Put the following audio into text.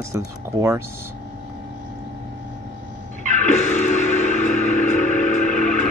Of course.